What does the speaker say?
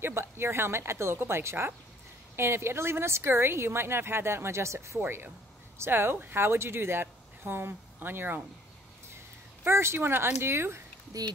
Your helmet at the local bike shop. And if you had to leave in a scurry, you might not have had that adjust it for you. So how would you do that home on your own? First, you want to undo the